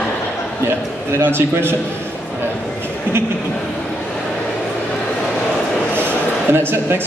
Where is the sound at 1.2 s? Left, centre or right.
Right.